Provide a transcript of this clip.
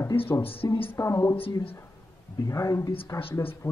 Dey some sinister motives behind this cashless.